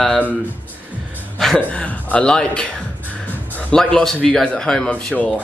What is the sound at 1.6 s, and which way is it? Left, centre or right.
A man's voice, left.